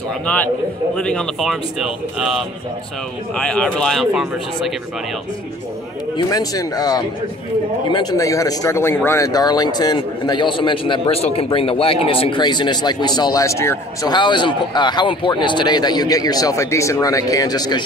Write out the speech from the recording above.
I'm not living on the farm still, so I rely on farmers just like everybody else. You mentioned that you had a struggling run at Darlington, and that you also mentioned that Bristol can bring the wackiness and craziness like we saw last year. So how important is today that you get yourself a decent run at Kansas, because